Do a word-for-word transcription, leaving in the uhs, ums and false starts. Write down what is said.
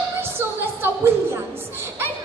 We saw Lester Williams.